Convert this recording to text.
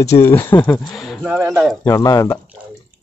വെച്ച്. എന്നാ വേണ്ടായോ? ഞൊണ്ണ വേണ്ട.